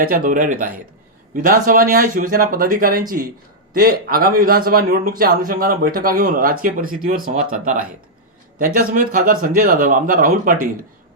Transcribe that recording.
जिल्ह्याच्या दौऱ्यावर येत आहेत. विधानसभानिहाय शिवसेना पदाधिकाऱ्यांची ते आगामी विधानसभा निवडणुकीच्या अनुषंगानं बैठका घेऊन राजकीय परिस्थितीवर संवाद साधणार आहेत. त्यांच्यासमवेत खासदार संजय जाधव, आमदार राहुल पाटील.